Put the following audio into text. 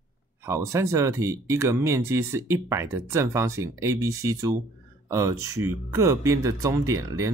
好，32题，一个面积是100的正方形 ABC 珠，取各边的中点连。